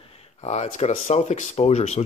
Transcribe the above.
It's got a south exposure, so